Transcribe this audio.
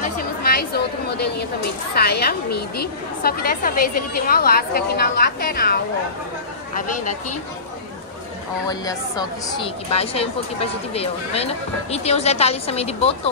Nós temos mais outro modelinho também de saia midi, só que dessa vez ele tem uma lasca aqui na lateral, ó. Tá vendo aqui? Olha só que chique. Baixa aí um pouquinho pra gente ver, ó. Tá vendo? E tem os detalhes também de botões.